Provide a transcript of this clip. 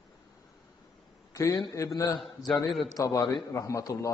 Keyin Ibn Jarir Tabariy rahmatullohi.